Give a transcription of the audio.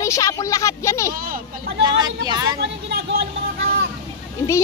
Shuffle lahat yan eh. Lahat yan. Ano yung ginagawa ng mga Hindi.